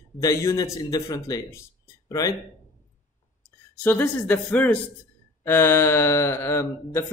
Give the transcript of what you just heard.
the units in different layers, right? So this is the first